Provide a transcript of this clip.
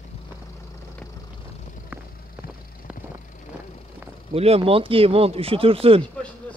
Gülüm mont giy mont üşütürsün.